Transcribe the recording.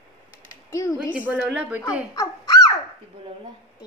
Ui, ti bolo la, Bawihte. Ti bolo la.